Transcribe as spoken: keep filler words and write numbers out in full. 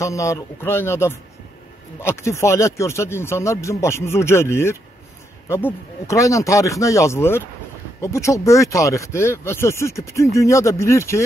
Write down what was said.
İnsanlar, Ukraynada aktiv fəaliyyət göstərən insanlar bizim başımızı uca eləyir. Və bu Ukraynanın tarixinə yazılır. Və bu çox böyük tarixdir və sözsüz ki, bütün dünya da bilir ki,